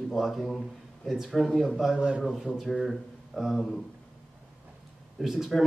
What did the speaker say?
Blocking. It's currently a bilateral filter. There's experimental.